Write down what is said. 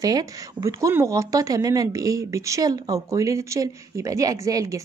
Fat، وبتكون مغطاة تماما بايه؟ ب shell أو coiled shell. يبقى دي أجزاء الجسم.